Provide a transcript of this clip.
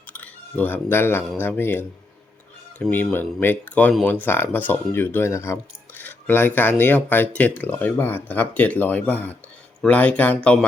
ดูครับด้านหลังนะครับพี่ จะมีเหมือนเม็ดก้อนมวลสารผสมอยู่ด้วยนะครับ รายการนี้เอาไป700 บาทนะครับ700 บาท รายการต่อมา